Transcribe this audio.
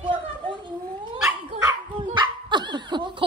Kunin mo.